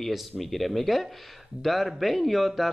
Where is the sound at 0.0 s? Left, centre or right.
Centre.